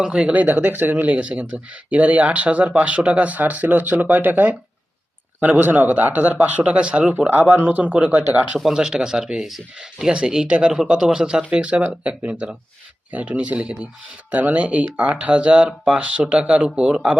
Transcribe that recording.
অঙ্ক হয়ে গেলে, এই দেখো, দেখছে মিলে গেছে কিন্তু। এবার এই 8,500 টাকা ছাড় ছিল হচ্ছিল কয় টাকায়? মানে বুঝে নেওয়ার কথা, 8,500 টাকায় ছাড়ের উপর আবার নতুন করে কয় টাকা? 850 টাকা ছাড় পেয়ে গেছি, ঠিক আছে? এই টাকার উপর কত পার্সেন্ট ছাড় পেয়ে গেছে আবার? এক মিনিট দাঁড়াও, এখানে একটু নিচে লিখে দিই। তার মানে এই 8,500 টাকার উপর আবার।